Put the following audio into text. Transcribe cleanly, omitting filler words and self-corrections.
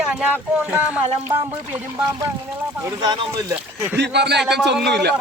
Anaconda, മലമ്പാമ്പ്, പെരുമ്പാമ്പ്, അങ്ങനെയുള്ള ഒരു സാധനം ഒന്നുമില്ല. ഈ പറഞ്ഞ ഐറ്റംസ് ഒന്നുമില്ല.